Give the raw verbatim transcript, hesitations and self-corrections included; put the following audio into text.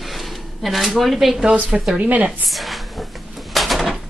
And I'm going to bake those for thirty minutes.